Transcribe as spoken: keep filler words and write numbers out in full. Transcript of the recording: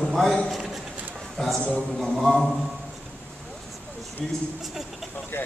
The mic, pass it over to my mom, Miz Reese. Okay.